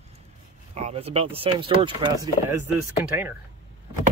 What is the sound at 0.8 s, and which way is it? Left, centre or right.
Speech, right.